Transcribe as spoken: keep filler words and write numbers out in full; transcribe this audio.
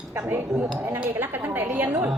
กับไอ้ไอ้นางเอกรักกันตั้งแต่เรียนนู่น